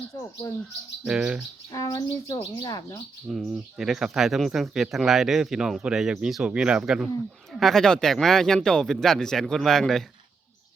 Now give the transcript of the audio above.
โชคเบิ่ง เออ มันมีโชคมีลาภเนาะ นี่เด้อครับถ่ายทั้งเฟซทั้งไลน์เด้อพี่น้องผู้ใดอยากมีโชคมีลาภกัน หาเขาเจ้าแตกมาเฮียนเจ้าเป็นล้านเป็นแสนคนว่างเลย